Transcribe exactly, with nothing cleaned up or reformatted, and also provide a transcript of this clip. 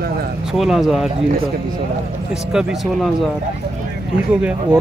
सोलह हज़ार जी इनका। इसका भी सोलह हज़ार। ठीक हो गया। और।